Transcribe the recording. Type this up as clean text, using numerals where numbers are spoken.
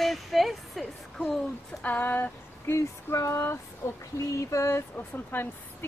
With this, it's called goosegrass or cleavers, or sometimes